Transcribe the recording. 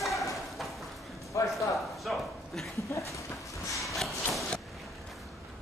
Vai start. Zo.